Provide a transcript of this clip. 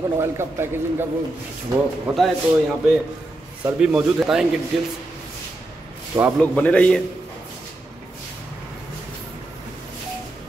Oil का packaging का वो होता है, तो यहाँ पे सर भी मौजूद है, बताएंगे डिटेल्स, तो आप लोग बने रहिए।